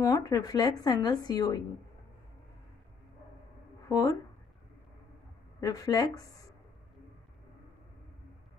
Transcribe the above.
Want reflex angle COE. For reflex